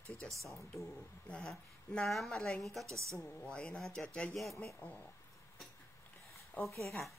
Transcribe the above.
ที่จะส่องดูนะคะน้ำอะไรงี้ก็จะสวยนะคะจะแยกไม่ออก โอเคค่ะ